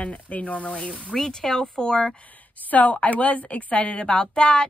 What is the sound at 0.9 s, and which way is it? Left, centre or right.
Speech, centre.